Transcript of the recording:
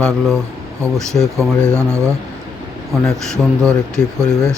লাগলো অবশ্যই কমেন্টে জানাবা। অনেক সুন্দর একটি পরিবেশ।